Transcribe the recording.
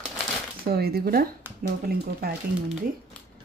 So ఇది కూడా లోపల ఇంకో ప్యాకింగ్ ఉంది.